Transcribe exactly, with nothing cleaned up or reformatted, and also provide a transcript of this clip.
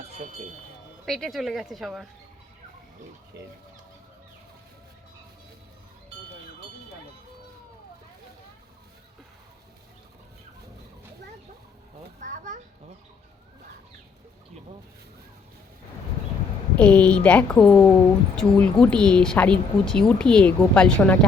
পেটে চলে গেছে সবার। এই দেখো, চুল গুটিয়ে শাড়ির কুচি উঠিয়ে গোপাল সোনাকে।